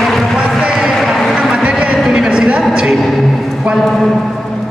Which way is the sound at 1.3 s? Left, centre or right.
Right.